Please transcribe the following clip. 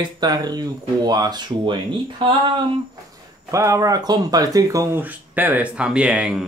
Esta ricuazuenita para compartir con ustedes también.